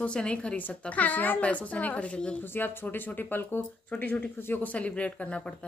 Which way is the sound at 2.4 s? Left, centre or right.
Left.